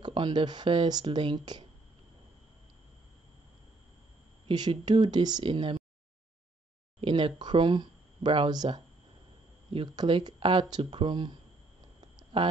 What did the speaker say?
On the first link. You should do this in a Chrome browser. You click Add to Chrome.